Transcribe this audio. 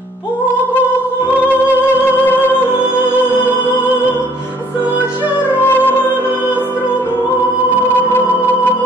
Покохала зачарована струна.